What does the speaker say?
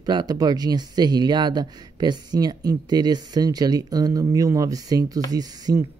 Prata, bordinha serrilhada, pecinha interessante ali, ano 1950.